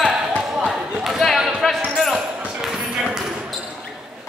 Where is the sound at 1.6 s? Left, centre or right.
Centre.